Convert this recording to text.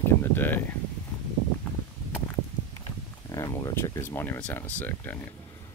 In the day. And we'll go check these monuments out in a sec down here.